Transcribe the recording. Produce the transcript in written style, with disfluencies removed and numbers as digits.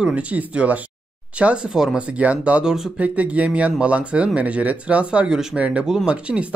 Krunic'i istiyorlar. Chelsea forması giyen, daha doğrusu pek de giyemeyen Malang Sarr'ın menajeri transfer görüşmelerinde bulunmak için